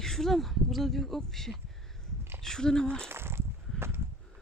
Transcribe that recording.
Şurada mı? Burada yok bir şey. Şurada ne var?